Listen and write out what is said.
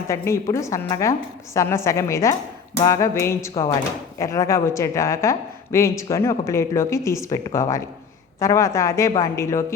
అంతటిని ఇప్పుడు సన్నగా సన్న సెగ మీద బాగా వేయించుకోవాలి. ఎర్రగా వచ్చేదాకా వేయించుకొని ఒక ప్లేట్లోకి తీసి పెట్టుకోవాలి. తర్వాత అదే బాండీలోకి.